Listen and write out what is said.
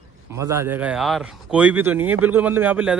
मज़ा आ जाएगा यार, कोई भी तो नहीं है बिल्कुल, मतलब यहाँ पे।